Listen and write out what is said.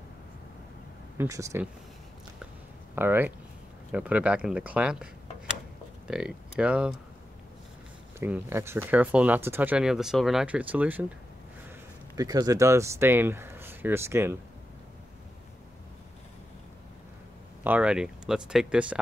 Interesting. Alright, gonna put it back in the clamp. There you go. Being extra careful not to touch any of the silver nitrate solution because it does stain your skin. Alrighty, let's take this